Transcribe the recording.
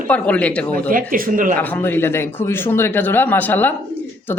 Super quality একটা কবুতর, দেখতে সুন্দর লাগে। আলহামদুলিল্লাহ, দেখেন খুবই সুন্দর একটা জোড়া মাশাআল্লাহ। তো।